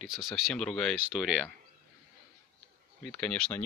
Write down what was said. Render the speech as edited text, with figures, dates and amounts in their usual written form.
Совсем другая история. Вид, конечно, не